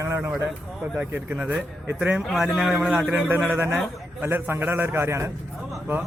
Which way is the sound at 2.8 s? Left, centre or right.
Centre.